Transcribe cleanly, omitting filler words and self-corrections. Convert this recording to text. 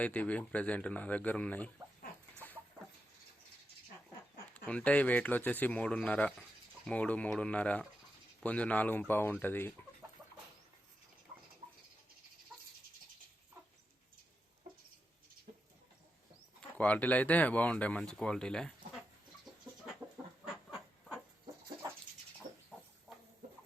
అయితే ఇవి ప్రజెంట్ నా దగ్గర ఉన్నాయి. ఉంటాయి వెయిట్లు వచ్చేసి 3.5, 3, 3.5, పుంజు 4.25 ఉంటుంది. క్వాలిటీలు అయితే బాగుంటాయి, మంచి క్వాలిటీలే.